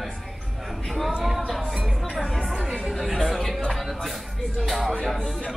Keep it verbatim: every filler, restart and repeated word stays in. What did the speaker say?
Carrot cake plus 那个酱。